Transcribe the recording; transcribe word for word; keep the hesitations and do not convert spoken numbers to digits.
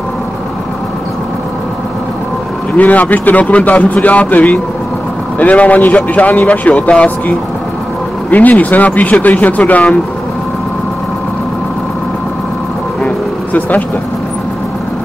Když mě nenapište do komentářů, co děláte vy. Já nemám ani ža- žádný vaše otázky. Vy mě nic nenapíšete, když něco dám. Hm, se snažte.